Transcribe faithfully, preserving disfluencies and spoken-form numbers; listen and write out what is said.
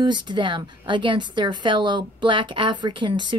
Used them against their fellow black African.